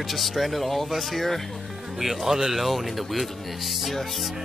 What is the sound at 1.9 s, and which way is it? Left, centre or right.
Speech, centre.